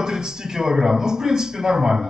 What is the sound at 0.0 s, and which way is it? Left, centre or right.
A man's voice, right.